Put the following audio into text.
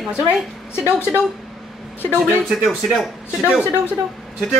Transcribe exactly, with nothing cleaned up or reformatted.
Ngồi xuống đi. Sit down, sit down. Sit down đi. Sit down, sit down. Sit down, sit down, sit down. Sit.